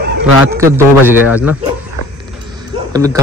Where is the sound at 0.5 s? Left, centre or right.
Centre.